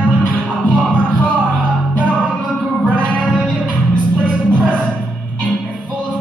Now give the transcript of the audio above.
I park my car, hop out and look around. Yeah, this place depressing and full of.